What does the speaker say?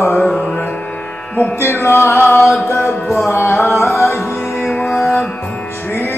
Muktinath Pahi Mam Shri.